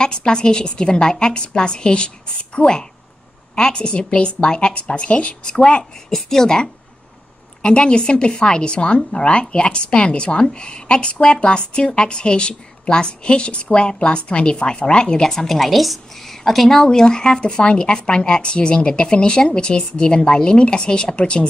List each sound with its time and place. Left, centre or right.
0.0 s a woman's voice: centre
6.0 s a woman's voice: centre; by 21.5 s left